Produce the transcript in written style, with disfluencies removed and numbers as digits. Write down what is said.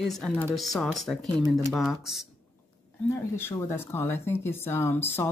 Is another sauce that came in the box. I'm not really sure what that's called. I think it's